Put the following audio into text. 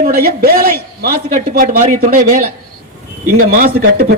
வேலை, மாசு கட்டுப்பாட்டு வாரியத்தினுடைய வேலை. இங்க மாசு கட்டுப்பாட்டு.